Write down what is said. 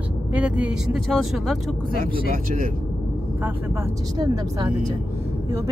Belediye işinde çalışıyorlar. Çok güzel bir şey. Bahçeler. Park ve bahçe işlerinde mi sadece? Yok.